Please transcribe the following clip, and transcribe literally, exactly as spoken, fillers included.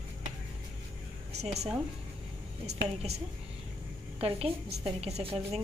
इसे ऐसे हम इस तरीके से करके इस तरीके से कर देंगे।